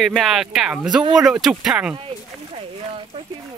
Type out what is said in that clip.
Mẹ cảm rũ độ chục thằng.